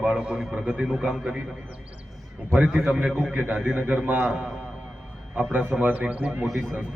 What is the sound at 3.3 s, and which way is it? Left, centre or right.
Speech, right.